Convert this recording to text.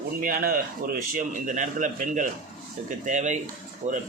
உண்மையான ஒரு விஷயம். இந்த நேரத்தில் பெண்களுக்கு தேவை ஒரு.